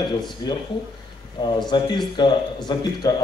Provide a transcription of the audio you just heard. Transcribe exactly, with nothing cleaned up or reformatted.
Идет сверху, запитка, запитка.